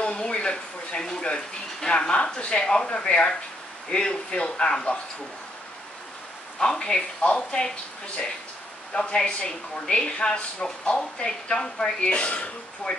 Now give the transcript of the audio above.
Moeilijk voor zijn moeder, die naarmate zij ouder werd heel veel aandacht vroeg. Hank heeft altijd gezegd dat hij zijn collega's nog altijd dankbaar is voor.